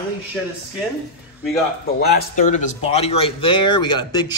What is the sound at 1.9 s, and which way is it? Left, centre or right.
Speech, left.